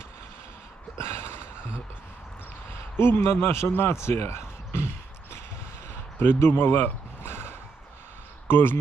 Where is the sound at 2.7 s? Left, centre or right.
Left.